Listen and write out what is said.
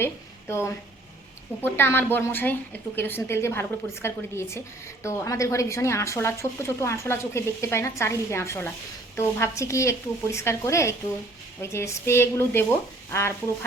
তো উপরটা আমার বরমশাই একটু কেরোসিন তেল দিয়ে ভালো করে পরিষ্কার করে দিয়েছে। তো আমাদের ঘরে ভীষণই আরশোলা, ছোট্ট ছোট্ট আরশোলা চোখে দেখতে পায় না, চারিদিকে আরশোলা। তো ভাবছি কি একটু পরিষ্কার করে একটু ওই যে স্প্রেগুলো দেবো আর পুরো।